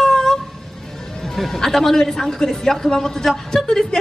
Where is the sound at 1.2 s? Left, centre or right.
Centre.